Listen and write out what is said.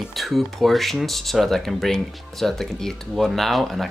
Two portions so that I can eat one now and I